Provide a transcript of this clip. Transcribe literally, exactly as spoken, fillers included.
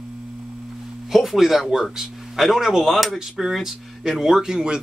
Hopefully that works. I don't have a lot of experience in working with